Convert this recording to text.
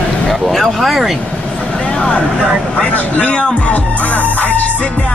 Now hiring. Sit down.